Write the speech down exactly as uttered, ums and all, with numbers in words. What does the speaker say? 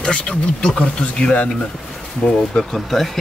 Aš turbūt du kartus gyvenime buvau be kontakto.